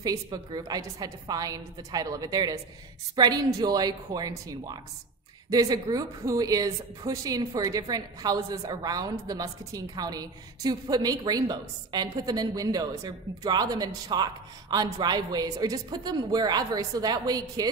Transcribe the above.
Facebook group. I just had to find the title of it. There it is. Spreading Joy Quarantine Walks. There's a group who is pushing for different houses around the Muscatine County to make rainbows and put them in windows or draw them in chalk on driveways or just put them wherever, so that way